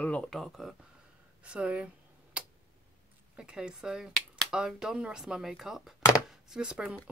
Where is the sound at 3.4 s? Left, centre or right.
Centre.